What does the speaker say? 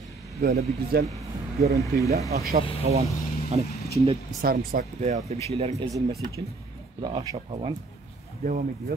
Böyle bir güzel görüntüyle ahşap havan, hani içinde sarımsak veya da bir şeylerin ezilmesi için bu da ahşap havan devam ediyor.